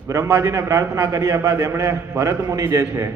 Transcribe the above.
બ્રહ્માજીને પ્રાર્થના કર્યા બાદ એમણે ભરત મુનિ જે છે.